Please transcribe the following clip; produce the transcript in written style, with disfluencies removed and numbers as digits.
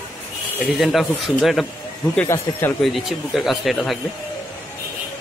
এই ডিজাইনটা খুব সুন্দর। এটা বুকের কাজটা খেয়াল করে দিচ্ছি, বুকের কাজটা এটা থাকবে।